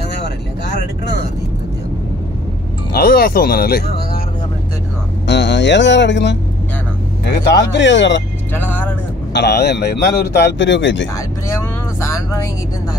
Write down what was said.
അങ്ങനെ പറയില്ല, കാർ എടുക്കണമെന്ന് പറഞ്ഞു. അത് വാസ്തവം തന്നെ അല്ലേ? ഏത് കാറാ എടുക്കുന്നത്? എനിക്ക് താല്പര്യം ഏത് കാറാ? അടാ അതല്ല, എന്നാലും ഒരു താല്പര്യമൊക്കെ ഇല്ലേ? താല്പര്യം സാൻഡ്രോ.